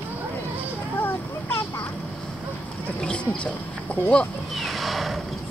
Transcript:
出すんちゃう？怖っ。